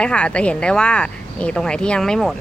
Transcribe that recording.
ค่ะ จะเห็นได้ว่านี่ตรงไหนที่ยังไม่หมด